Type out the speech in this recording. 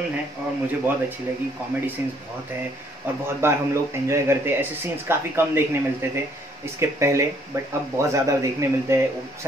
है और मुझे बहुत अच्छी लगी। कॉमेडी सीन्स बहुत है और बहुत बार हम लोग एंजॉय करते हैं। ऐसे सीन्स काफ़ी कम देखने मिलते थे इसके पहले, बट अब बहुत ज़्यादा देखने मिलते हैं।